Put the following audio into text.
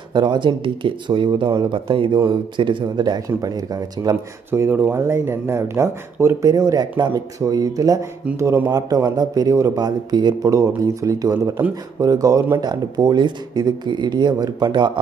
Rajan decay. So இவர் தான் வந்து பார்த்தா இதுவும் வெப் சீரிஸை வந்து டேரக்ஷன் பண்ணியிருக்காங்க வச்சுங்களா. ஸோ இதோட ஒன்லைன் என்ன அப்படின்னா, ஒரு பெரிய ஒரு எக்கனாமிக், ஸோ இதில் இந்த ஒரு மாற்றம் வந்தால் பெரிய ஒரு பாதிப்பு ஏற்படும் அப்படின்னு சொல்லிட்டு வந்து பார்த்தோம் ஒரு government and police இதுக்கு இடையே ஒர்க் பண்ணுற.